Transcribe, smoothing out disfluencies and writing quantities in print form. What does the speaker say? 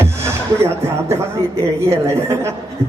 กูอยากถามแต่เขาดีเจเฮียอะไรนะ